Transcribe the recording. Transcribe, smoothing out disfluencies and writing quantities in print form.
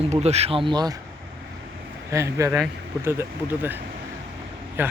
Burada şamlar rəngbərəng, burada da.